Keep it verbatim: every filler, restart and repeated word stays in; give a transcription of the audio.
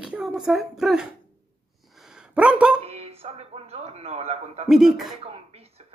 Chiama sempre. Pronto? E salve, buongiorno, la contatto Mi dica. Da Telecom.